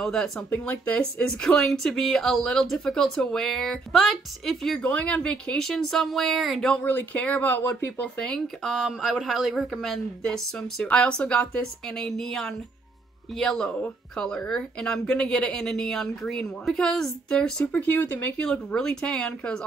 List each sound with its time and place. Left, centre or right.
0.0 s speech: centre
0.5 s speech: centre
7.2 s speech: centre
8.7 s speech: centre; by 18.3 s left
18.4 s speech: centre